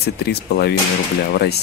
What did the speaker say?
33,5 рубля в России.